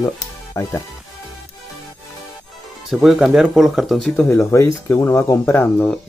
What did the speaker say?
Ahí está. Se puede cambiar por los cartoncitos de los base que uno va comprando.